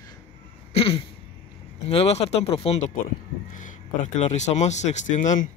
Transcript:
No lo voy a dejar tan profundo para que los rizomas se extiendan.